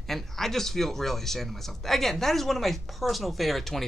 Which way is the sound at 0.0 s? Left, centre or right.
Centre.